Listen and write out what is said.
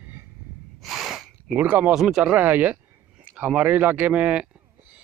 गुड़ का मौसम चल रहा है ये हमारे इलाके में।